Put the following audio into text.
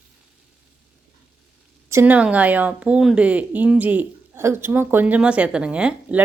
சின்ன வெங்காயம், பூண்டு, இஞ்சி அது சும்மா கொஞ்சமாக சேர்த்தணுங்க.